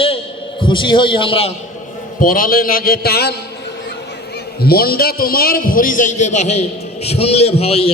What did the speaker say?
খুশি হই আমরা, পড়ালে নাগে টান, মনটা তোমার ভরি যাইবে বাহে শুনলে ভাওয়াইয়া।